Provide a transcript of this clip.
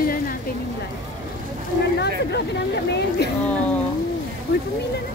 Pila natin yung light. Ang sa grabe ng lamig. Oh. Uy, pumila na.